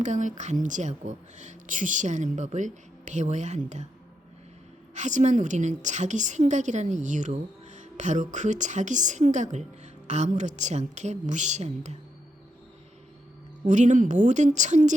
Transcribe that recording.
생각을 감지하고 주시하는 법을 배워야 한다. 하지만 우리는 자기 생각이라는 이유로 바로 그 자기 생각을 아무렇지 않게 무시한다. 우리는 모든 천재